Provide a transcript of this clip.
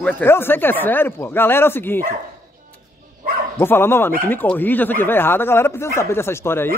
Eu sei que é sério, pô. Galera, é o seguinte. Vou falar novamente, me corrija se eu estiver errado. A galera precisa saber dessa história aí.